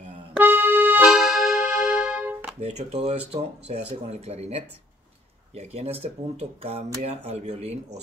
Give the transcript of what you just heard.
De hecho, todo esto se hace con el clarinete. Y aquí en este punto cambia al violín o